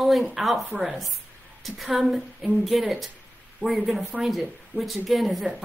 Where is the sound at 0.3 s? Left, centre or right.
Centre.